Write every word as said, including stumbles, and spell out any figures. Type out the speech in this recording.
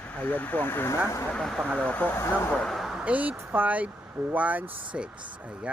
Ayan po ang una. At ang pangalawa po, number eight five one six. Ayan.